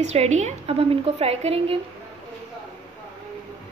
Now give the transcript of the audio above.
Ready है, अब हम इनको फ्राई करेंगे।